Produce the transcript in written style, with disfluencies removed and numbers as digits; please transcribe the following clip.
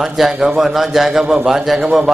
ၼွင်ႉၸႂ်ၵေႃႈပေႃး ၼွင်ႉၸႂ်ၵေႃႈပေႃး ပႃႇၸႂ်ၵေႃႈပေႃး။